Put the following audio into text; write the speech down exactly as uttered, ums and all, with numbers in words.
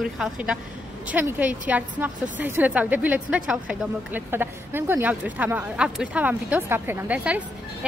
ხალხი და ჩემი გეითი არც მახსოვს, საით უნდა წავიდე, ბილეთს უნდა ჩავხედო მოკლედ, ხო და მე მგონი ავტვირთავ ავტვირთავ ამ ვიდეოს გაფრენამდე. ეს არის.